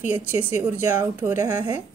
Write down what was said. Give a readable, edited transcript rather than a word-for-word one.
अच्छे से ऊर्जा आउट हो रहा है।